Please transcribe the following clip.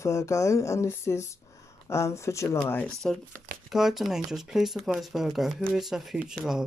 Virgo, and this is for July. So, guides and angels, please advise Virgo, who is her future love?